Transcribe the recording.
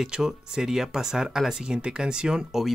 Hecho sería pasar a la siguiente canción o